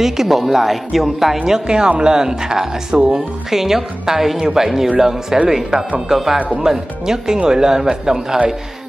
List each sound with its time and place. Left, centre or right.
0.0 s a woman's voice: centre
1.7 s speech: right